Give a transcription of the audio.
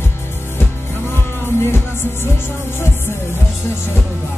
Come on, niech was usłyszą wszyscy, że jesteście tutaj.